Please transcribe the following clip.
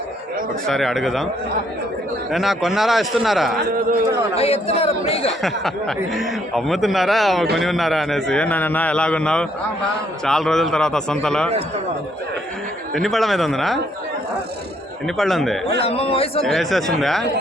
ఒకసారి అడుగుదాం. ఏనా కొన్నారా, ఇస్తున్నారా, అమ్ముతున్నారా, కొని ఉన్నారా అనేసి. ఏనా ఎలాగున్నావు? చాలా రోజుల తర్వాత సంతలో. ఎన్ని పళ్ళ మీద ఉందినా? ఎన్ని పళ్ళు ఉంది? వేసేస్తుందా?